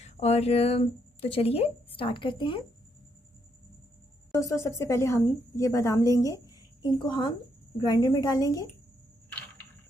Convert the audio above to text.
और तो चलिए स्टार्ट करते हैं। दोस्तों, सबसे पहले हम ये बादाम लेंगे, इनको हम ग्राइंडर में डालेंगे।